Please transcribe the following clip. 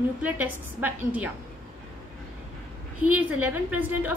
Nuclear tests by India. He is 11th President of